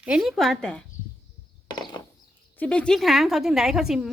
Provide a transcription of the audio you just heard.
Vieni qua te. สิไปจิกหางเขาจังไดเขาสิ